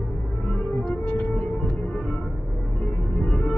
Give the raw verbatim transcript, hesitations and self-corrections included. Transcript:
Untuk.